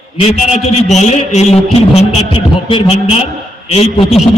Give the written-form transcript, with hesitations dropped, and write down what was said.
নেতারা যদি বলে এই লক্ষ্মীর ভান্ডারটা ঢপের ভান্ডার, এই প্রতিশ্রুতি।